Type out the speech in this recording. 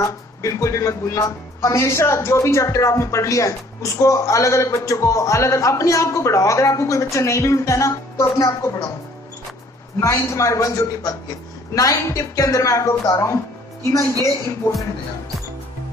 बिल्कुल भी मत भूलना। हमेशा जो भी चैप्टर आपने पढ़ लिया है उसको अलग अलग बच्चों को अलग अलग अपने आप को पढ़ाओ। अगर आपको कोई बच्चा नहीं भी मिलता है ना तो अपने आप को पढ़ाओ। नाइन्थ हमारे पास जो टिप आती है, नाइन्थ टिप के अंदर मैं आपको बता रहा हूँ कि ना ये इंपॉर्टेंट है यार।